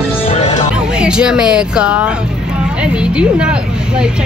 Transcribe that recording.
Jamaica. Emmy, do you not like check?